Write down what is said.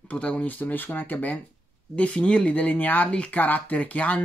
Protagonista, non riesco neanche a ben definirli, delinearli, il carattere che hanno.